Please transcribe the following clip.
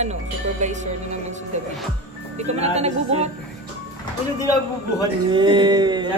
Ano, supervisor na naman si David. Di ka man ata nagbubuhat. Ano di na bubuhat?